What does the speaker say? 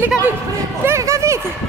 Ka vit, plaka ka vit.